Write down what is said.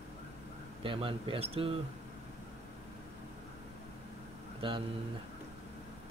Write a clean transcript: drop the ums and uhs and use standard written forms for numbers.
Diamond PS2 dan.